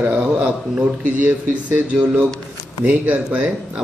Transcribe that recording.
रहा हूँ, आप नोट कीजिए फिर से जो लोग नहीं कर पाए।